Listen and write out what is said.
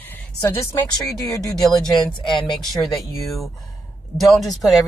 So just make sure you do your due diligence and make sure that you don't just put